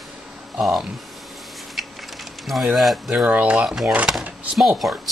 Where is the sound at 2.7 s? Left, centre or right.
Centre.